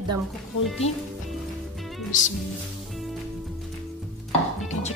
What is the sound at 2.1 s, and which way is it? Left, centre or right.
Music, left.